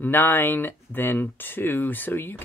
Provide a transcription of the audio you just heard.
9, then 2. So you